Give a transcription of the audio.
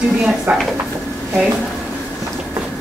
Do the unexpected, okay?